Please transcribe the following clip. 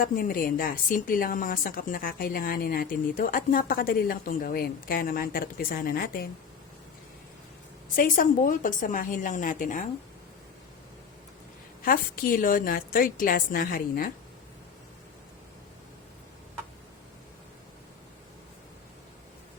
Ni merienda. Simple lang ang mga sangkap na kakailanganin natin dito at napakadali lang itong gawin. Kaya naman, tara umpisahan na natin. Sa isang bowl, pagsamahin lang natin ang half kilo na third class na harina,